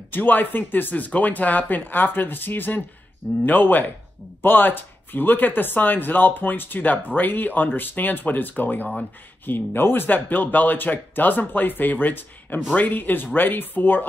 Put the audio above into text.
Do I think this is going to happen after the season? No way. But if you look at the signs, it all points to that Brady understands what is going on. He knows that Bill Belichick doesn't play favorites, and Brady is ready for